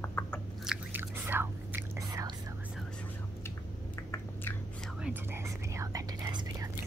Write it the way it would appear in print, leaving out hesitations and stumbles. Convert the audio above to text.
So in today's video,